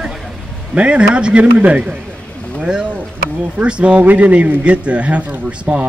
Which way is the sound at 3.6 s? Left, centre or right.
Right.